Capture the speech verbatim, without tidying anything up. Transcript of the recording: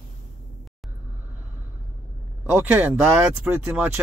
Okay, and that's pretty much